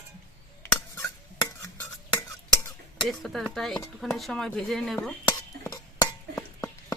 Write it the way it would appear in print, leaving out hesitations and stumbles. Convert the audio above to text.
তেজপাতাটা একটুখানি সময় ভেজে নেব।